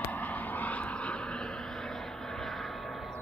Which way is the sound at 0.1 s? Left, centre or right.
Left.